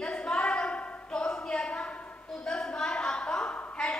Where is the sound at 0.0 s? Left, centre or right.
Centre.